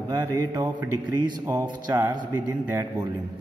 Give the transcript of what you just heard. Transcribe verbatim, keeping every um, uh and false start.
Rate of decrease of charge within that volume.